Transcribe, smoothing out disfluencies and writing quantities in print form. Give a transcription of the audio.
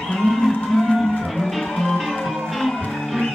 (no speech)